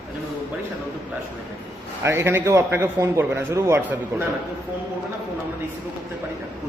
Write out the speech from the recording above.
তার জন্য রোববারই সাধারণত ক্লাস হয়ে থাকে। আর এখানে কেউ আপনাকে ফোন করবে না, শুধু হোয়াটসঅ্যাপই করবে? না না, কেউ ফোন করবে না, ফোন আমরা রিসিভও করতে পারি না।